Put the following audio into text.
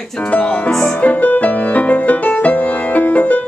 Waltz.